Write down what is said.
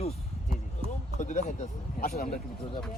Juice. জি জি। সৌদিরা খাইতেছে। আসেন, আমরা একটু ভিতরে যাবো।